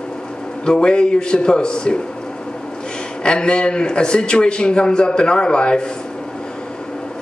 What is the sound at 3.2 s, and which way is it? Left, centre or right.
A man's voice, left.